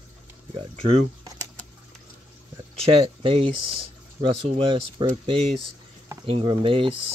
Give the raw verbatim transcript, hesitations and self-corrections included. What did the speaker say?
We got Drew, got Chet base, Russell Westbrook base, Ingram base.